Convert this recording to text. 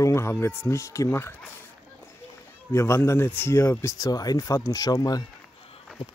Haben wir jetzt nicht gemacht. Wir wandern jetzt hier bis zur Einfahrt und schauen mal, ob